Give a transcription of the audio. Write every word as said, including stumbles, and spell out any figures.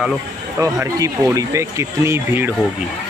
लो तो हर की पौड़ी पे कितनी भीड़ होगी।